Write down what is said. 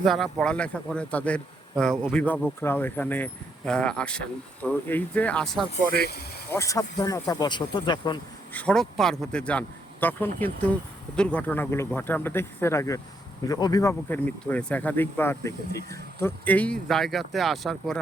যারা পড়ালেখা করে তাদের অভিভাবকরাও এখানে আসেন। তো এই যে আসার পরে অসাবধানতাবশত যখন সড়ক পার হতে যান তখন কিন্তু দুর্ঘটনাগুলো ঘটে। আমরা দেখেছি এর আগে যে অভিভাবকের মৃত্যু হয়েছে, একাধিকবার দেখেছি। তো এই জায়গাতে আসার পরে।